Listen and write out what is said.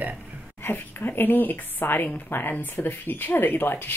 Have you got any exciting plans for the future that you'd like to